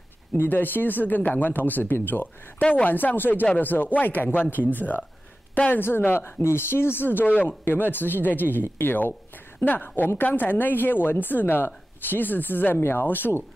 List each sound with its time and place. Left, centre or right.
0.4 s a woman's voice: left